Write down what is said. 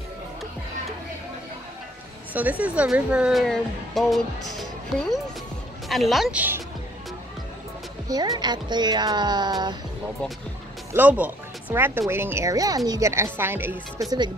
So this is a river boat cruise and lunch here at the Loboc. So we're at the waiting area and you get assigned a specific